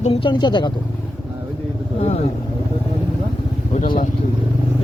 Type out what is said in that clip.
একদম উঁচা নিচা জায়গা তো। ওইটা লাস্ট।